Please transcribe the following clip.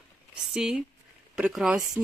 Всі прекрасні.